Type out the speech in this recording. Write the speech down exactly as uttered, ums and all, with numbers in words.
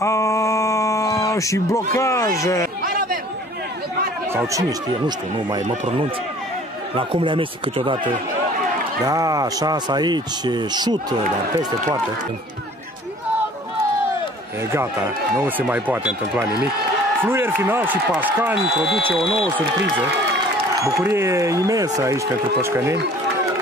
A, și blocaj! Sau cine știe, nu știu, nu mai mă pronunț. La cum le amestec câteodată. Da, șansa aici, șut, dar peste poartă. E gata, nu se mai poate întâmpla nimic. Fluier final și Pașcani produce o nouă surpriză. Bucurie imensă aici pentru pășcăneni.